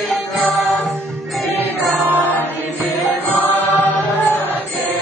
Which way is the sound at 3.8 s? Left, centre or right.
Left.